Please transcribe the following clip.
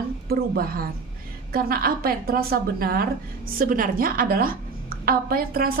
perubahan. Karena apa yang terasa benar sebenarnya adalah apa yang terasa